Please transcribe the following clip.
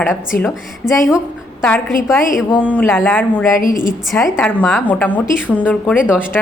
খারাপ ছিল। যাই হোক, তার কৃপায় এবং লালার মুরারির ইচ্ছায় তার মা মোটামুটি সুন্দর করে 10টার।